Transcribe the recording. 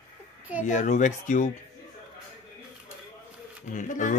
ये Rubik's cube.